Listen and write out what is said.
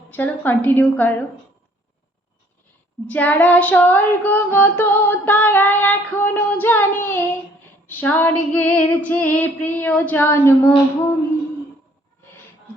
চলো কন্টিনিউ করো। যারা স্বর্গগত তারা এখনো জানে স্বর্গের চেয়ে প্রিয় জন্মভূমি।